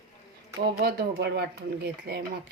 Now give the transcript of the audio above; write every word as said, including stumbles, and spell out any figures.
ओबड धोबड वाटून घेतले आहे. मग.